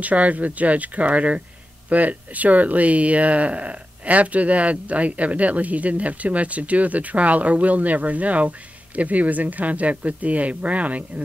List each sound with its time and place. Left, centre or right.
0.0 s speech: right